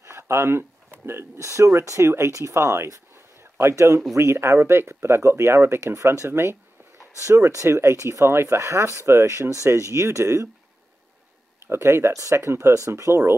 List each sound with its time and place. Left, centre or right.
0.0 s speech: right
11.6 s speech: right
12.1 s speech: right